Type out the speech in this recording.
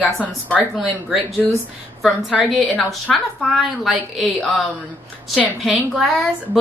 Got some sparkling grape juice from Target, and I was trying to find like a champagne glass, but